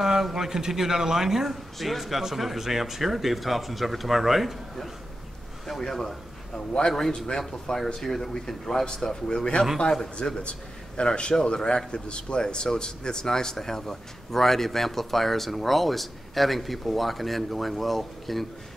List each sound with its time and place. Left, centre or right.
0.0 s a man's voice: centre
5.8 s a man's voice: centre